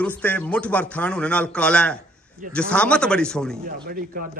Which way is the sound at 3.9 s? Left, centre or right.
Right.